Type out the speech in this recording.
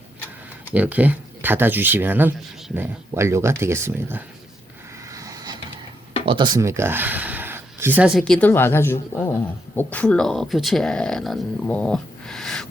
이렇게 닫아주시면은 네, 완료가 되겠습니다. 어떻습니까? 기사 새끼들 와가지고 뭐 쿨러 교체는 뭐.